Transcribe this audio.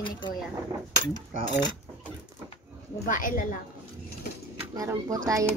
Ni Kuya. Tao. Babae, lalaki. Meron po tayo.